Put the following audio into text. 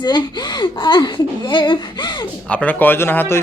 আপনারা কয়জন আহত?